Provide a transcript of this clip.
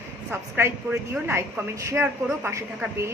Subscribe করে দিও, like comment share করো, পাশে থাকা বেল।